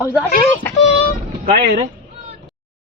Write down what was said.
काय आहे रे?